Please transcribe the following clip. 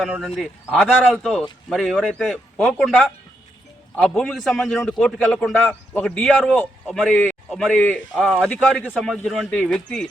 నుండి ఆధారాలతో మరి ఎవరైతే పోకుండా ఆ భూమికి సంబంధించినటువంటి కోర్టుకు వెళ్లకుండా ఒక డిఆర్ఓ మరి ఆ అధికారికి సంబంధించినటువంటి వ్యక్తి.